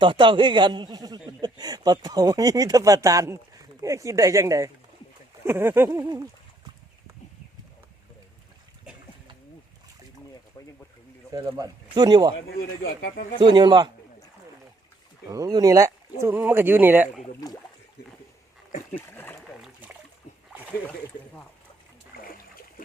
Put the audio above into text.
ต่อเต่าคือกัน ปลาตองมีแต่ปลาตาน คิดได้จังได ใช่ละมัน สู้อยู่บ่ สู้อยู่บ่ อยู่นี่แหละ สู้มันก็อยู่นี่แหละ